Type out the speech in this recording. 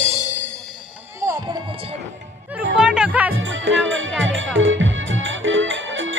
ମୁଁ ଆପଣଙ୍କୁ ଛାଡ଼ି ବଡ଼ ଖାସ୍ ପୁତନା ବୋଲକା ଦେଖ।